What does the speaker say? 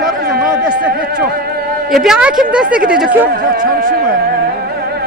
Bana destek hiç yok. E bana kim destek edecek yok? Çalışıyor yani.